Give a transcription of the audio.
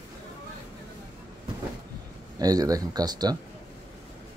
এই যে দেখেন কাজটা।